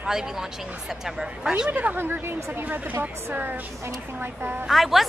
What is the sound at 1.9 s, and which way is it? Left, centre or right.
Speech, right.